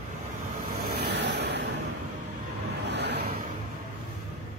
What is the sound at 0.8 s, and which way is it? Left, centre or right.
Vehicle, right.